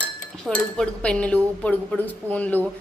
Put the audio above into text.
పొడుగు పొడుగు పెన్నులు, పొడుగు పొడుగు స్పూన్లు.